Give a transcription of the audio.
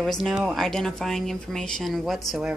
There was no identifying information whatsoever.